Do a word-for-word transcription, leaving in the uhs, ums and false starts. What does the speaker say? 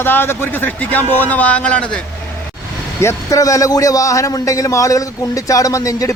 ഗതാഗതക്കുരുക്ക് സൃഷ്ടിക്കാൻ പോകുന്ന വാഹനങ്ങളാണിത്. എത്ര വില കൂടിയ വാഹനമുണ്ടെങ്കിലും ആളുകൾക്ക് കുണ്ടിച്ചാടുമ്പോൾ നെഞ്ചിടി.